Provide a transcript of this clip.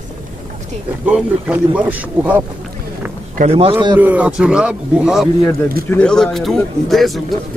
E bëm në Kalimash u hap. Kalimaş'ta yaptık, açıldı. Bir yerde. Bütün Edhe këtu ndezim.